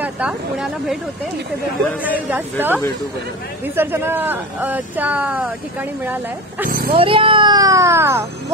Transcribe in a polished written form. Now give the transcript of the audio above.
आता पुण्याला भेट होते, इथे भेट होत नाही जास्त. भेटू परत. विसर्जनाच्या ठिकाणी मिळालाय. मोरया.